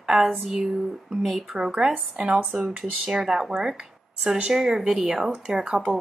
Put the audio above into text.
as you made progress and also to share that work. So to share your video, there are a couple